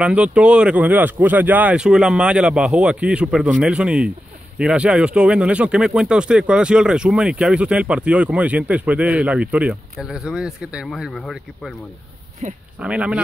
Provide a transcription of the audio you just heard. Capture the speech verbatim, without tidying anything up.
Preparando todo, recogiendo las cosas ya, él subió la malla, las bajó aquí, super don Nelson, y, y gracias a Dios todo bien. Don Nelson, ¿qué me cuenta usted? ¿Cuál ha sido el resumen y qué ha visto usted en el partido y cómo se siente después de la victoria? El resumen es que tenemos el mejor equipo del mundo. Amén, amén.